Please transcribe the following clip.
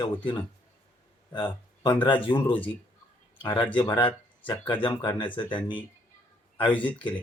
वतीनं 15 जून रोजी राज्यभरात चक्काजाम करण्याचं त्यांनी आयोजित केले.